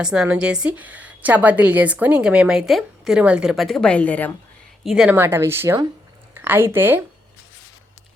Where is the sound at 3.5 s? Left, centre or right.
Centre.